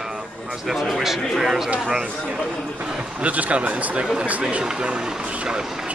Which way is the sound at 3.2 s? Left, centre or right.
Right.